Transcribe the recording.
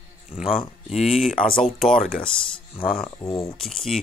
Né? E as outorgas, né? O que